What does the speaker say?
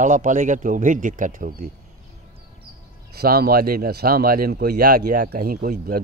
पड़ेगा तो भी दिक्कत होगी। शाम वाले में कोई आ गया, कहीं कोई।